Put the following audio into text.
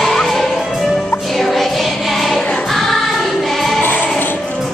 Earwig in Éire mé.